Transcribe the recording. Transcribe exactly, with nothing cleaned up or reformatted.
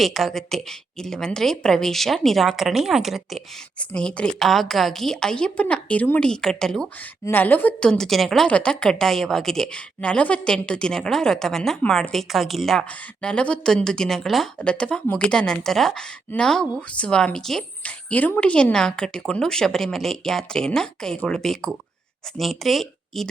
ಬೇಕಾಗುತ್ತೆ, ಇಲ್ಲವಂದರೆ ಪ್ರವೇಶ ನಿರಾಕರಣೆಯಾಗಿರುತ್ತೆ ಸ್ನೇಹಿತರೆ. ಹಾಗಾಗಿ ಅಯ್ಯಪ್ಪನ ಇರುಮುಡಿ ಕಟ್ಟಲು ನಲವತ್ತೊಂದು ದಿನಗಳ ವ್ರತ ಕಡ್ಡಾಯವಾಗಿದೆ. ನಲವತ್ತೆಂಟು ದಿನಗಳ ವ್ರತವನ್ನು ಮಾಡಬೇಕಾಗಿಲ್ಲ. ನಲವತ್ತೊಂದು ದಿನಗಳ ವ್ರತವ ಮುಗಿದ ನಂತರ ನಾವು ಸ್ವಾಮಿಗೆ ಇರುಮುಡಿಯನ್ನು ಕಟ್ಟಿಕೊಂಡು ಶಬರಿಮಲೆ ಯಾತ್ರೆಯನ್ನು ಕೈಗೊಳ್ಳಬೇಕು ಸ್ನೇಹಿತರೆ. ಇದು.